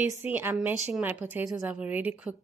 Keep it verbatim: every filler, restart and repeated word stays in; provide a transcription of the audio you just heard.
You see, I'm mashing my potatoes. I've already cooked.